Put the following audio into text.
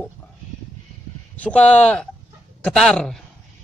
Suka getar.